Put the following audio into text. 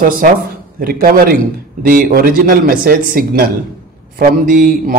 Process of recovering the original message signal from the